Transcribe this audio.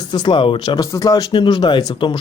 Ростиславовича. Ростиславович не нуждається в тому,